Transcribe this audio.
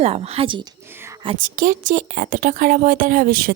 হাজির। আজকের যে এতটা খারাপ ওয়েদার হবে।